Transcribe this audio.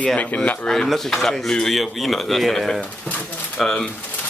Making that red, that blue, yeah, you know that kind of thing.